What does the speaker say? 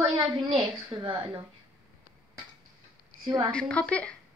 Cutting open this with a knife. See what happens? Just pop it.